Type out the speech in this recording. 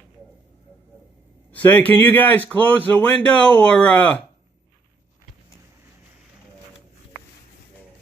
Say, can you guys close the window or?